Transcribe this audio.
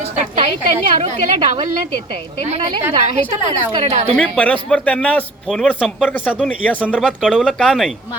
ताई, त्यांनी आरोप केला डावलण्यात येत आहे. ते म्हणाले हेतू पुरस्कार डावलण्यात. तुम्ही परस्पर त्यांना फोनवर संपर्क साधून या संदर्भात कळवलं का नाही?